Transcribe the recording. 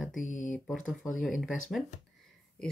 The portfolio investment.